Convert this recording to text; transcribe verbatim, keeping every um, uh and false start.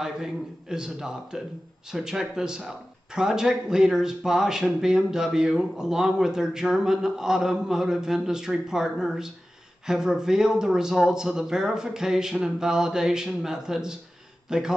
Driving is adopted. So check this out. Project leaders Bosch and B M W, along with their German automotive industry partners, have revealed the results of the verification and validation methods they call